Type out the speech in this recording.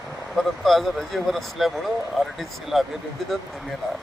परंतु आज रजेवर असल्यामुळं RDCला आम्ही निवेदन दिलेलं आहे.